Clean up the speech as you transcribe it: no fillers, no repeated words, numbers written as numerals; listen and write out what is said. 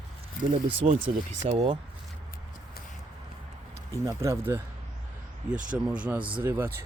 Byleby słońce dopisało. I naprawdę jeszcze można zrywać.